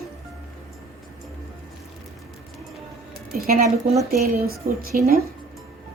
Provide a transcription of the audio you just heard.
এখানে আমি কোনো তেল ইউজ করছি না।